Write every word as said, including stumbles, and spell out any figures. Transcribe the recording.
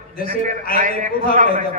দেশের আইনে কোথাও নেই।